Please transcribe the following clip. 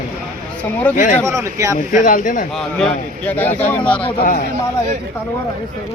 समोरच विचारलं. मग ते चालते ना. तुम्हाला दाखवतो किती माल आहे, याची तलवार आहे सर्व.